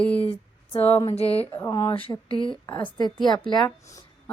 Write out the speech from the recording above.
गाईचं म्हणजे शेपटी असते ती आपल्या.